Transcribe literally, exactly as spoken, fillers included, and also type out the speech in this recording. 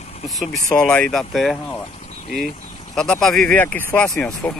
No subsolo aí da terra, ó. E só dá pra viver aqui se for assim, ó. Se for